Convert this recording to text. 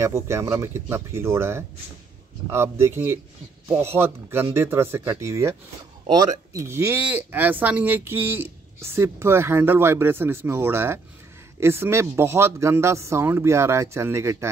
आपको कैमरा में कितना फील हो रहा है, आप देखेंगे बहुत गंदे तरह से कटी हुई है। और ये ऐसा नहीं है कि सिर्फ हैंडल वाइब्रेशन इसमें हो रहा है, इसमें बहुत गंदा साउंड भी आ रहा है चलने के टाइम।